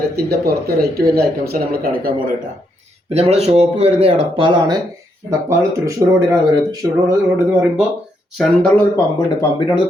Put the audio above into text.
1000-ന്റെ പുറത്ത് റേറ്റ് വരുന്ന ഐറ്റംസാണ് നമ്മൾ കാണിക്കാൻ പോകുന്നത് കേട്ടോ. പിന്നെ നമ്മുടെ ഷോപ്പ് വരുന്നത് എടപ്പാളാണ്. എടപ്പാൾ തൃശ്ശൂർ റോഡിലാണ് വരുന്നത്. തൃശ്ശൂർ റോഡ് എന്ന് പറയുമ്പോൾ സെൻട്രലിൽ ഒരു പമ്പുണ്ട്. പമ്പിനോട്.